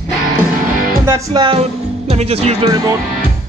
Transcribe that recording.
And that's loud. Let me just use the remote.